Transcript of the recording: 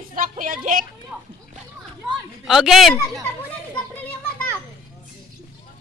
Sa Kuya Jack. O, game. Kita muna ni Gabriel yung mata.